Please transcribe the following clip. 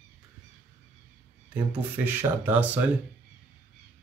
Tempo fechadaço, olha.